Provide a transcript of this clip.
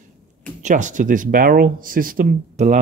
Just to this barrel system.